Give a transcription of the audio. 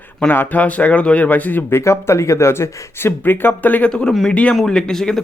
মানে 28/11/2022-এ যে ব্রেকআপ তালিকা দেওয়া আছে, সে ব্রেকআপ তালিকা তো কোনো মিডিয়াম উল্লেখ নেই, সেখানে।